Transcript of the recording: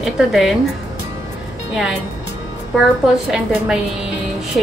Ito din. Yan. Purple siya and then may shade.